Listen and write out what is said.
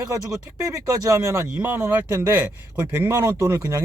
해가지고 택배비까지 하면 한 2만 원 할 텐데 거의 100만 원 돈을 그냥.